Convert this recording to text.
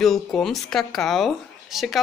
Белком, с какао, шоколадом.